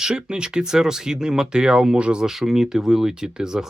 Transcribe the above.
Підшипнички — це розхідний матеріал, може зашуміти, вилетіти.